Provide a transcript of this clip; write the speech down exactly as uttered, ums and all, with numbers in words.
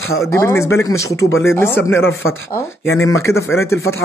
دي بالنسبة لك مش خطوبه، ليه لسه بنقرا الفاتحة. آه. يعني اما كده في قرايه الفاتحة.